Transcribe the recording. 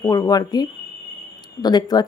পরবো আর কি। তো দেখতে পাচ্ছ।